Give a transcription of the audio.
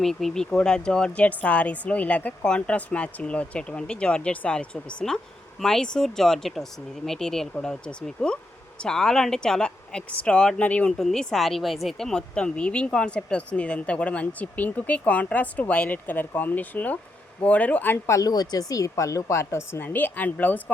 మీకు ఇవి కూడా జార్జెట్ సారీస్లో ఇలాగ కాంట్రాస్ట్ మ్యాచింగ్లో వచ్చేటువంటి జార్జెట్ సారీస్ చూపిస్తున్నా. మైసూర్ జార్జెట్ వస్తుంది ఇది. మెటీరియల్ కూడా వచ్చేసి మీకు చాలా అంటే చాలా ఎక్స్ట్రాడినరీ ఉంటుంది. శారీ వైజ్ అయితే మొత్తం వీవింగ్ కాన్సెప్ట్ వస్తుంది. ఇదంతా కూడా మంచి పింక్కి contrast violet colour కాంబినేషన్లో బోర్డరు అండ్ పళ్ళు వచ్చేసి ఇది పళ్ళు పార్ట్ వస్తుందండి. And blouse.